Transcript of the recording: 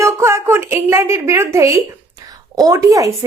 লক্ষ্য এখন ইংল্যান্ডের বিরুদ্ধেই ওডিআই।